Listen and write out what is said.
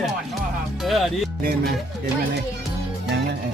เออ ดี เดินมา เดินมาเลย ยังนะ